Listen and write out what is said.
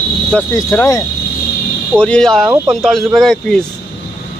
10 piece थे ना ये, और ये आया हूँ 45 रुपये का एक पीस।